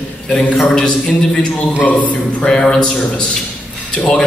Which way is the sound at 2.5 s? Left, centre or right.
Centre.